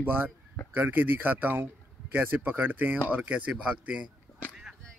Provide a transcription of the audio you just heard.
बार करके दिखाता हूँ कैसे पकड़ते हैं और कैसे भागते हैं।